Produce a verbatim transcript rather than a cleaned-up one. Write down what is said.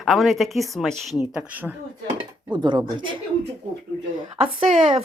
А вони такі смачні, так що буду робити. Де ти оцю кофту взяла? А це.